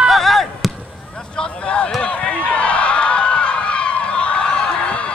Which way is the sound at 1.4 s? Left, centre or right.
Left.